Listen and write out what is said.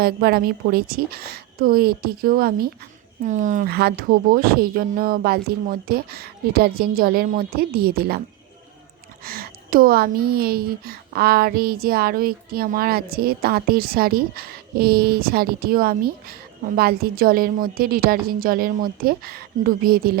কয়েকবার আমি পরেছি। তো এটিকেও আমি হাত ধোবো, সেই জন্য বালতির মধ্যে ডিটারজেন্ট জলের মধ্যে দিয়ে দিলাম। তো আমি এই যে আরও একটি আমার আছে তাঁতের শাড়ি, এই শাড়িটিও আমি বালতির জলের মধ্যে ডিটারজেন্ট জলের মধ্যে ডুবিয়ে দিলাম।